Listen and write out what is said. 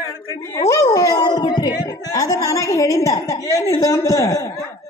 ಹೂ ಅಂದ್ಬಿಟ್ರಿ. ಅದು ನಾನಾಗ ಹೇಳಿಂದ. ಏನಿದೆ ಅಂತ?